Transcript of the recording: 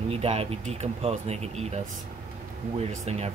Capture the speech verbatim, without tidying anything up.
We die, we decompose, and they can eat us. Weirdest thing ever.